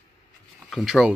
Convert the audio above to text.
Controls.